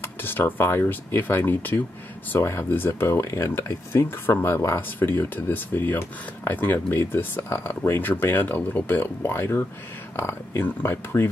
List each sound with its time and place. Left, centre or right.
0.0 s speech: left